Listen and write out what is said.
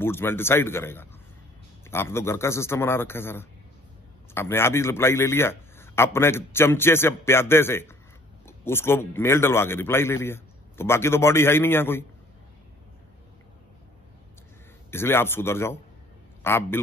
Ombudsman decide करेगा। आपने तो घर का सिस्टम बना रखा है सारा, आपने आप ही रिप्लाई ले लिया, अपने चमचे से प्यादे से उसको मेल डलवा के रिप्लाई ले लिया, तो बाकी तो बॉडी है ही नहीं है कोई। इसलिए आप सुधर जाओ, आप बिल्कुल।